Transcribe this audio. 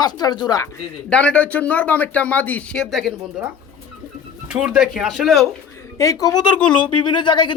Master জোড়া। ডানেটা হচ্ছে নর, বামেরটা মাদি। শেপ দেখেন বন্ধুরা, ঠুট দেখেন। আসলেও এই কবুতরগুলো বিভিন্ন জায়গায়।